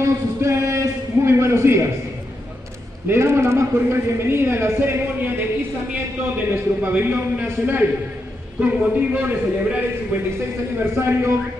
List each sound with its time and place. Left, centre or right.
0.0 s a sound: right
3.1 s a man's voice: right
10.8 s a man's voice: right